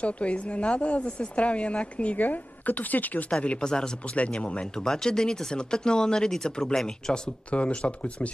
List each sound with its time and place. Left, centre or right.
0.0 s speech: left
2.1 s a woman's voice: left
3.3 s speech: left
4.2 s speech: left
4.7 s speech: centre
7.5 s speech: left